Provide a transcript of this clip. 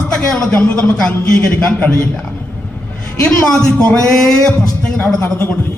കേരള ജംഇയ്യത്തുൽ അംഗീകരിക്കാൻ കഴിയില്ല. ഇമാതിരി കുറേ പ്രശ്നങ്ങൾ അവിടെ നടന്നുകൊണ്ടിരിക്കും.